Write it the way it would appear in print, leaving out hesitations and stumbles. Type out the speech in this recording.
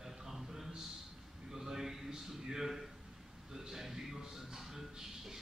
That conference, because I used to hear the chanting of Sanskrit.